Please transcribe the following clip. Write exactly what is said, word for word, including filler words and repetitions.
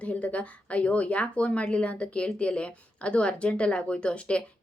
ಹೇಳಿದಾಗ, ಅಯ್ಯೋ ಯಾಕೆ ಫೋನ್ ಮಾಡಲಿಲ್ಲ ಅಂತ ಕೇಳ್ತೀಯಲ್ಲೇ, ಅದು ಅರ್ಜೆಂಟಲ್ಲಿ ಆಗೋಯ್ತು ಅಷ್ಟೇ.